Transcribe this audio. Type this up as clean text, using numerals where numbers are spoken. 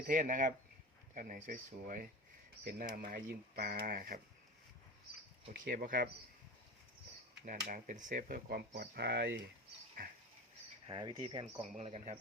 เทศนะครับด้านไหนสวยๆ เป็นหน้าไม้ยิงปลาครับ โอเคป่ะครับ ด้านหลังเป็น safe เพื่อความปลอดภัย หาวิธีแผ่นกล่องเบื้องแล้วกันครับ